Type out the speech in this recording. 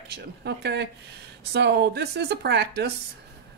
Okay, so this is a practice.